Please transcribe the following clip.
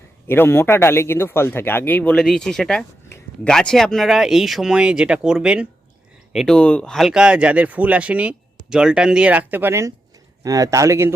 এরকম মোটা ডালে কিন্তু ফল থাকে, আগেই বলে দিয়েছি সেটা। গাছে আপনারা এই সময়ে যেটা করবেন, একটু হালকা যাদের ফুল আসেনি জল টান দিয়ে রাখতে পারেন, তাহলে কিন্তু।